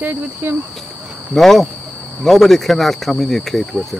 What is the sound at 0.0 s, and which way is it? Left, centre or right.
Speech, right.